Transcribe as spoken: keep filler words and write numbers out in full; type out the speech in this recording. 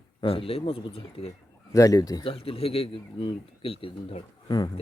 हां. लय मजबूत झाली काय. झाली होती. झालती लय केलती धड. हं, हं.